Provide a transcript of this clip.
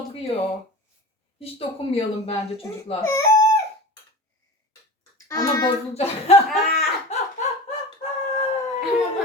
Akıyor. Hiç dokunmayalım bence çocuklar. Ama bozulacak. Ama.